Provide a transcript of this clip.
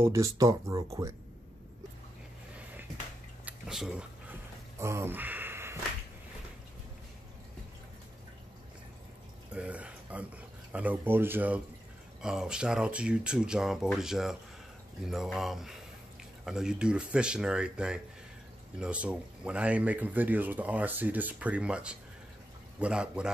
Hold this thought real quick. So, I know Botajell, shout out to you too, John Botajell. You know, I know you do the fishing and everything. You know, so when I ain't making videos with the RC, this is pretty much what I